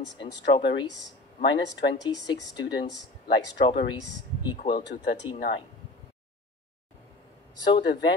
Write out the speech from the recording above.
And strawberries, minus 26 students like strawberries, equal to 39. So the